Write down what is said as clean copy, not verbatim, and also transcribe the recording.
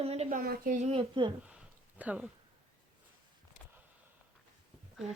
Ben makyajımı yapıyorum. Tamam.